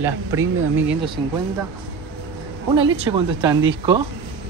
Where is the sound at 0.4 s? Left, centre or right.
Right.